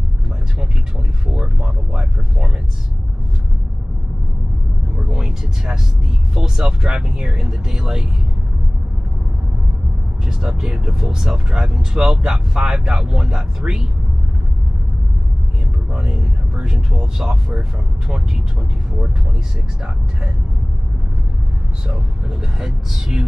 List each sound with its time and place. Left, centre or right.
1.3 s a sound: centre
5.0 s a sound: centre
6.3 s speech: centre
10.2 s speech: centre
15.9 s speech: centre
21.9 s speech: centre